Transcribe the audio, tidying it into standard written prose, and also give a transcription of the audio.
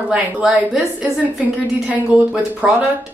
length. Like, this isn't finger detangled with product.